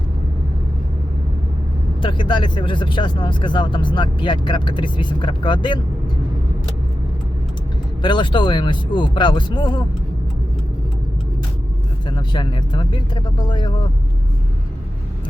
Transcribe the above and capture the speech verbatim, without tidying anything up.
Трохи далі, це вже завчасно вам сказав, там знак п'ять крапка тридцять вісім крапка один. Перелаштовуємось у праву смугу. Це навчальний автомобіль, треба було його.